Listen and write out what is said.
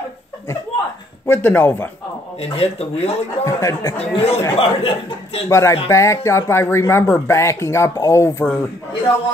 What? With the Nova. Oh, And hit the wheelie bar? The wheelie bar didn't But I backed up. I remember backing up over. You don't want.